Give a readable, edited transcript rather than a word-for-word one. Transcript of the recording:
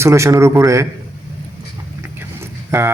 ইনসুলেশনের উপরে।